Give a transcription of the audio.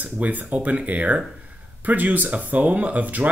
With open air, produce a foam of dry.